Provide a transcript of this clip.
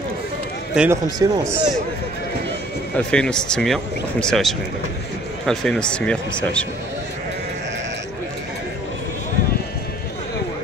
52 ونص، 2625 درهم، 2625.